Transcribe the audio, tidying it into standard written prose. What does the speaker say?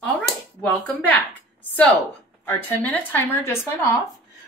All right, welcome back. So our 10-minute timer just went off.